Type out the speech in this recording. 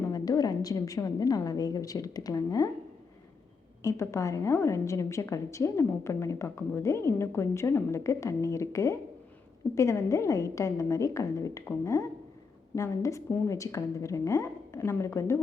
நம்ம வந்து ஒரு 5 நிமிஷம் வந்து நல்லா வேக வச்சு எடுத்துக்கலாங்க. இப்போ பாருங்கள், ஒரு 5 நிமிஷம் கழித்து நம்ம ஓப்பன் பண்ணி பார்க்கும்போது இன்னும் கொஞ்சம் நம்மளுக்கு தண்ணி இருக்குது. இப்போ இதை வந்து லைட்டாக இந்த மாதிரி கலந்து விட்டுக்கோங்க. நான் வந்து ஸ்பூன் வச்சு கலந்து விடுறேங்க. நம்மளுக்கு வந்து.